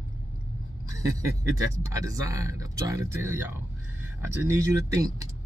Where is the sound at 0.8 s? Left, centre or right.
Centre.